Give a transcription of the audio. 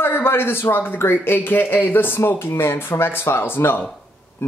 Everybody, this is Ronk the Great, aka the Smoking Man from X-Files. No.